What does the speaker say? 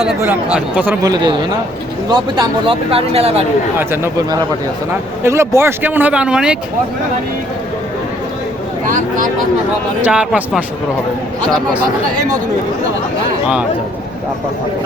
আচ্ছা, 95 হলে দিয়ে দেবে না? 90 দাম, 90 বাড়ি মেলা বাড়ি। আচ্ছা, 90 মেলা পাটি আছে না? এগুলো বয়স কেমন হবে আনুমানিক? 4-5 মাস করে হবে। 4-5 মাস। এই মতন। আচ্ছা, 4-5 মাস।